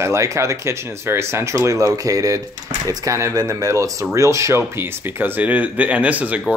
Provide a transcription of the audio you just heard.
I like how the kitchen is very centrally located. It's kind of in the middle. It's the real showpiece because it is, and this is a